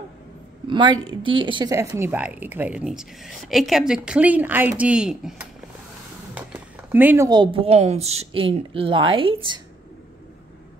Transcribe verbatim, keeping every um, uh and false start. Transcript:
Maar die zit er even niet bij. Ik weet het niet. Ik heb de Clean I D Mineral Bronze in Light.